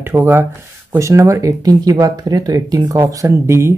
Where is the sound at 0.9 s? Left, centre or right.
Right.